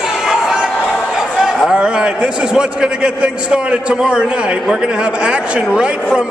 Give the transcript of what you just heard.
All right, this is what's going to get things started tomorrow night. We're going to have action right from